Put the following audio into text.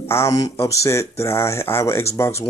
I'm upset that I have an Xbox